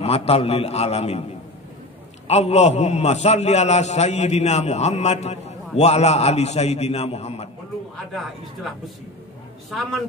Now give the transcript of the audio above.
Rahmatan lil alamin. Allahumma salli ala Sayyidina Muhammad wa ala ali Sayyidina Muhammad. Belum ada istilah besi. Zaman.